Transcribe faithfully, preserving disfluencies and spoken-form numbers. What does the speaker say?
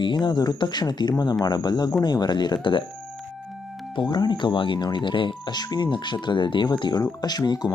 ಏನಾದರೂ ತಕ್ಷಣ ತೀರ್ಮಾನ ಮಾಡಬಲ್ಲ ಗುಣ ಇವರಲ್ಲಿರುತ್ತದೆ. ಪೌರಾಣಿಕವಾಗಿ ನೋಡಿದರೆ ಅಶ್ವಿನಿ ನಕ್ಷತ್ರದ ದೇವತೆಗಳು ಅಶ್ವಿನಿ ಕುಮಾರ.